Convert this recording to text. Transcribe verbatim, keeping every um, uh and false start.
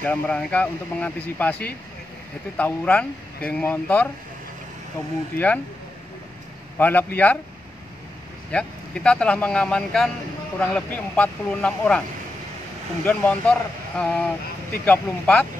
Dalam rangka untuk mengantisipasi itu tawuran, geng motor, kemudian balap liar, ya, kita telah mengamankan kurang lebih empat puluh enam orang. Kemudian motor eh, tiga puluh empat.